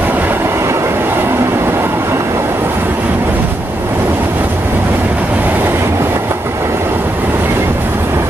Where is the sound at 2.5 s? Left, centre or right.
Right.